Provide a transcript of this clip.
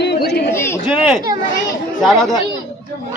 বুঝছি নি? যারা।